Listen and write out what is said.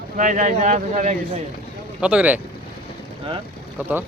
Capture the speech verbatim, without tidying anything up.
ভাই যাই যা আছে সব একই ভাই। কত করে? হ্যাঁ? কত?